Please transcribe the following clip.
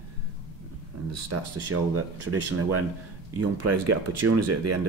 And the stats to show that traditionally when young players get opportunities at the end